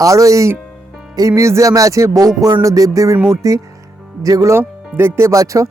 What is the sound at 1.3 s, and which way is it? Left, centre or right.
Music, right.